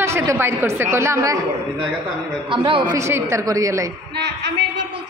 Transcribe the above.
সে তো বাইর করছে, কইলে আমরা অফিসে ইফতার করি এলাই। না, আমি একবার।